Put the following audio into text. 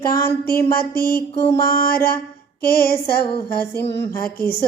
కాంతిమతి కుమార Keshava సింహ.